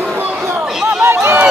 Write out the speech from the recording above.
Come on, Mikey!